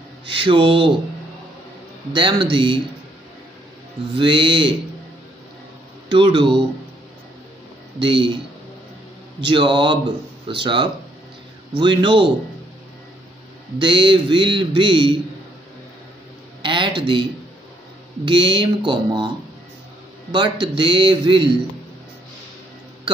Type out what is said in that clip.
Show them the way to do the job. Full stop. We know they will be at the game, comma, but they will.